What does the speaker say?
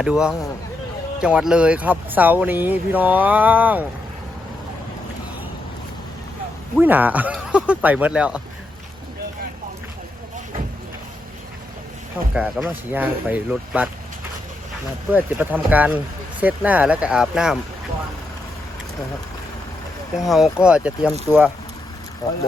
ดวง จังหวัดเลยครับเสาร์นี้พี่น้อง อุ้ยหนา ไปหมดแล้ว เข้ากะกำลังสิย่างไปรถบัส นะเพื่อจะไปทำการเช็ดหน้าและก็อาบน้ำ นะครับ แล้วเราก็จะเตรียมตัว ออกเดิน